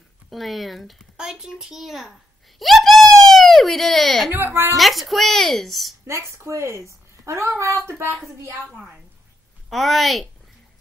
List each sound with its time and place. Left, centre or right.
0.3 s speech: centre
1.1 s a child's voice: centre
4.3 s a woman's voice: right
4.7 s speech: centre
6.0 s a woman's voice: right
8.7 s a child's voice: centre